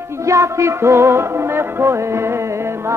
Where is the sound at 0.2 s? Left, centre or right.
Right.